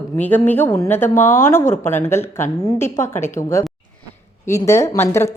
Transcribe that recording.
மிக மிக உன்னதமான ஒரு பலன்கள் கண்டிப்பாக கிடைக்குங்க. இந்த மந்திரத்தை.